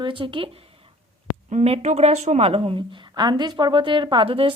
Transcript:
রয়েছে কি? মেটোগ্রাসো মালভূমি। আন্দিজ পর্বতের পাদদেশ।